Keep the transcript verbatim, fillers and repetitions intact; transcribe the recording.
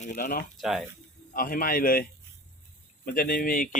อยู่แล้วเนาะ ใช่ เอาให้ไหม้เลย มันจะได้มีก